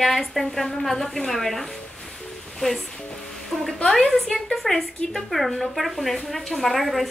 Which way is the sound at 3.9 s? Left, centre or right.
Centre.